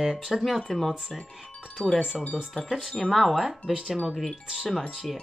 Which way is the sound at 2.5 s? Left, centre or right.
Centre.